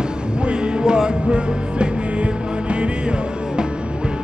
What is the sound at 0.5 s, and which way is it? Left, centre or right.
Music, right.